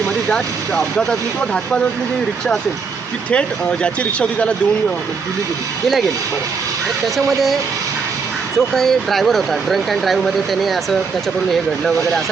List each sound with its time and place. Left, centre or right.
0.3 s speech: centre
3.2 s speech: centre
7.2 s speech: centre
11.9 s speech: centre